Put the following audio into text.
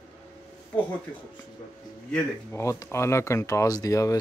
बहुत ही खूबसूरत है। ये देखिए, बहुत आला कंट्रास्ट दिया हुआ है।